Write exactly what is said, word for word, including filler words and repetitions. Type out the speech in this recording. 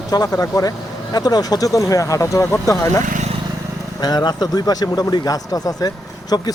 চলাফেরা করে, এতটাও সচেতন হয়ে হাঁটাচলা করতে হয় না। রাস্তা দুই পাশে মোটামুটি গাছ টাছ আছে, সব কিছু।